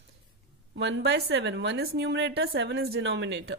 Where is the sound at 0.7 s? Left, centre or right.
Right.